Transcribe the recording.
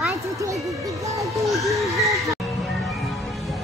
1, 2, 3, 4, 1, 2, 3, 4, 5.